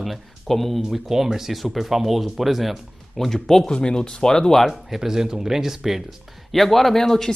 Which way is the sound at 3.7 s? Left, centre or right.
Left.